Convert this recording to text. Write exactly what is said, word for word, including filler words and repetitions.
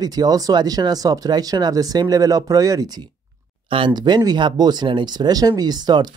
Also, addition and subtraction have the same level of priority. And when we have both in an expression, we start.